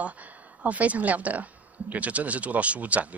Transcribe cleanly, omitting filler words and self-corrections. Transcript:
哦，非常了得。对，这真的是做到舒展，对。